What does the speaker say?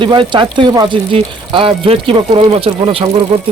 ভাই 4 থেকে 5 ইঞ্চি ভেটকি বা কোরাল মাছের পোনা সংগ্রহ করতে।